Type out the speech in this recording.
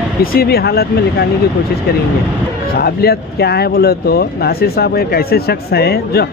किसी भी हालत में लिखाने की कोशिश करेंगे। काबिलियत क्या है बोले तो नासिर साहब एक ऐसे शख्स हैं जो।